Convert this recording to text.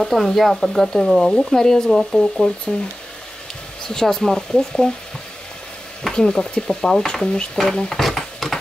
Потом я подготовила лук, нарезала полукольцами. Сейчас морковку, такими как типа палочками, что ли.